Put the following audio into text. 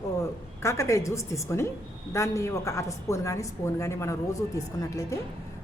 కాకరకాయ జ్యూస్ తీసుకొని దాన్ని ఒక అర స్పూన్ కానీ స్పూన్ కానీ మనం రోజు తీసుకున్నట్లయితే.